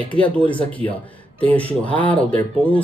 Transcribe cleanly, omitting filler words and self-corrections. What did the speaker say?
Criadores aqui, ó. Tem o Shinohara, o Derpons,